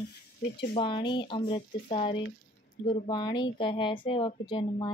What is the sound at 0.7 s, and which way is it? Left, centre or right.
A woman's voice, left.